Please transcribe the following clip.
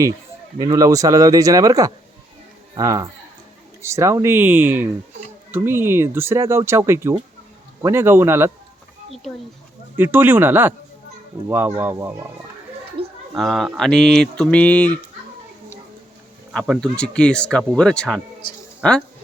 मिनूला उसाला जाऊ द्यायचे नाही बरं का. हां श्रावणी, तुम्ही दुसऱ्या गावच्या काय की हो? कोण्या गावून आलात? इटोली. इटोलीहून आलात. वा वा वा वा वा. आणि तुम्ही, आपण तुमची केस कापू बरं छान. हां.